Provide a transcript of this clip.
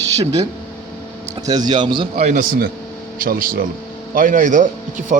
Şimdi tezgahımızın aynasını çalıştıralım. Aynayı da iki farklı